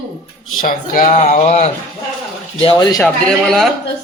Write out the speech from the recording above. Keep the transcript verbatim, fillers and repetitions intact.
शंका आवाज देवाची शाप दिले मला.